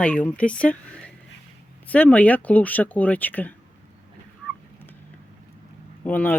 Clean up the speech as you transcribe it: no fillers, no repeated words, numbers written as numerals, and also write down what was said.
Знайомтеся, це моя клуша курочка. Вона